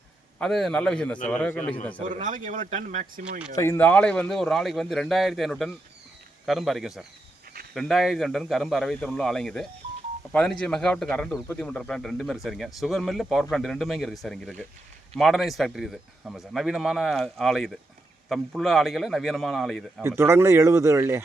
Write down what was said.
அது நல்ல விஷயம் தான் சார், வரவேற்க வேண்டிய விஷயம் தான் சார். ஒரு நாளைக்கு எவ்வளோ ton maximum? Sir, இந்த ஆலை வந்து ஒரு நாளைக்கு வந்து 2500 டன் கரும்பு அரைக்கும் சார். 2500 டன் கரும்பு அரைவைத்தரம் உள்ள ஆலைங்க இது. 15 மெகாவாட் கரண்ட் உற்பத்தி பண்ணுற பிளான்ட் ரெண்டுமே இருக்குது சார் இங்கே. Sugar mill, power plant ரெண்டுமே இங்கே இருக்குது சார். இங்கே இருக்குது. மாடர்னைஸ் ஃபேக்ட்ரி இது. ஆமாம் சார், நவீனமான ஆலை இது. தம் புள்ள ஆலைகளை நவீனமான ஆலை இது. இது தொடங்கின 70 இல்லையா?